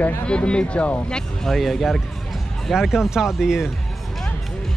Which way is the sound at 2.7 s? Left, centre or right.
Centre.